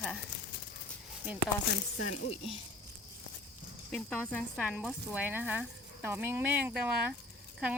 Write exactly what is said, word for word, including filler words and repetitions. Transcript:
ค่ะ เป็นตอสันๆอุ้ย เป็นตอสันๆบ่สวยนะคะ ต่อแม่งๆแต่ว่าข้าง